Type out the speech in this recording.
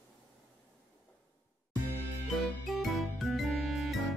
(no speech)